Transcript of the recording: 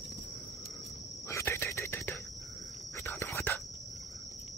있다, 있다, 있다, 있다, 있다. 있다, 넘어갔다.